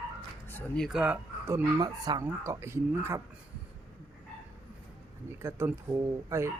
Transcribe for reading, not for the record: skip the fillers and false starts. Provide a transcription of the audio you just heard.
ส่วนนี้ก็ต้นมะสังเกาะหินครับ อันนี้ก็ต้นโพไอ้